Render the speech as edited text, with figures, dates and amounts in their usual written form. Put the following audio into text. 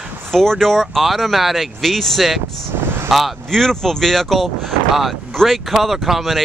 Four-door automatic V6, beautiful vehicle, great color combination.